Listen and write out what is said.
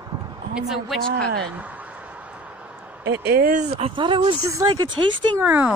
It's a witch coven. It is? I thought it was just like a tasting room.